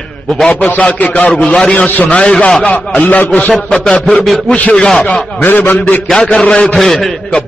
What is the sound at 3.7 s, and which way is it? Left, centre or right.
Speech, centre.